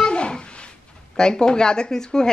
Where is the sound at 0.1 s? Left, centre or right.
Left.